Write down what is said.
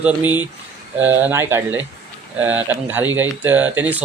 तर मी नाही काढले, कारण घाईघाईत त्यांनी.